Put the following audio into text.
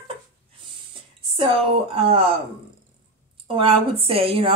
So, or I would say, you know,